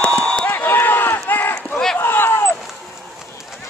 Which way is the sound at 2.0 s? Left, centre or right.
Left.